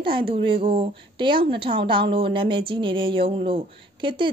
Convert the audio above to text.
တိုင်သူတွေကို တယောက် 2000 တောင်းလို့ နာမည်ကြီးနေတဲ့ရုံးလို့ ခေတ်သစ်။